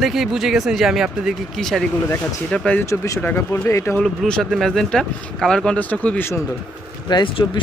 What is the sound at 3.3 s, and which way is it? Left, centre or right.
Speech, left.